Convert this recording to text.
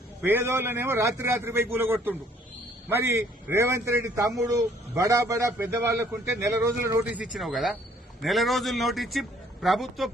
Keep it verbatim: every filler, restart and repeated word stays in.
పేదోళ్ళనేమో రాత్రి రాత్రి పోయి కూలగొడుతుండు. మరి రేవంత్ రెడ్డి తమ్ముడు బడా బడా పెద్దవాళ్లకుంటే నెల రోజుల నోటీస్ ఇచ్చినావు కదా, నెల రోజులు నోటీస్ ఇచ్చి ప్రభుత్వ.